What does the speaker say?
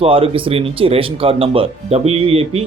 Aarogyasri నుంచి ration card number WAP.